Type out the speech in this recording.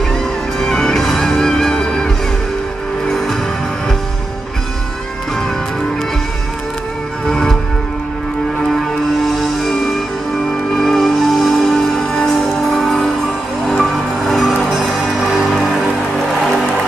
(no speech)